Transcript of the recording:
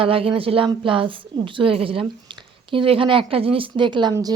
কিনেছিলাম, প্লাস জুতো রেখেছিলাম। কিন্তু এখানে একটা জিনিস দেখলাম যে।